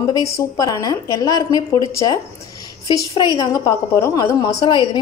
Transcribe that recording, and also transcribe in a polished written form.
ரொம்பவே சூப்பரான எல்லாருக்குமே பிடிச்ச ஃபிஷ் ஃப்ரை தாங்க பார்க்க போகிறோம். அதுவும் மசாலா எதுவுமே